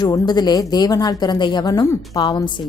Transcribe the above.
9 தேவனால் பிறந்த எவனும் பாவம் செய்ய.